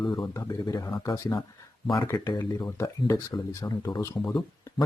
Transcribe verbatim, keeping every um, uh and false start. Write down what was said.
ಇರುವಂತಹ ಬೇರೆ ಬೇರೆ ಹಣಕಾಸಿನ ಮಾರುಕಟ್ಟೆಯಲ್ಲಿರುವಂಥ ಇಂಡೆಕ್ಸ್ಗಳಲ್ಲಿ ಸಹ ನೀವು ತೊಡಗಿಸ್ಕೊಬೋದು.